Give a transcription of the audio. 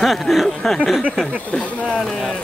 Погнали!